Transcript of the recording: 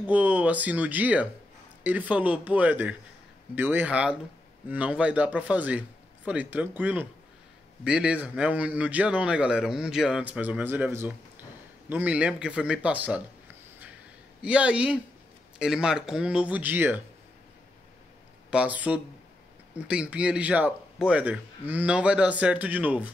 Chegou assim no dia, ele falou: pô, Éder, deu errado, não vai dar pra fazer. Falei: tranquilo, beleza, né? No dia não, né, galera? Um dia antes, mais ou menos, ele avisou. Não me lembro, porque foi meio passado. E aí, ele marcou um novo dia. Passou um tempinho, ele já: pô, Éder, não vai dar certo de novo.